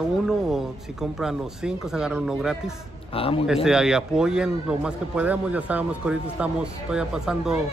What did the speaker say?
Uno, o si compran los 5, se agarran uno gratis. Ah, muy bien. Ahí apoyen lo más que podemos. Ya sabemos que ahorita estamos todavía pasando.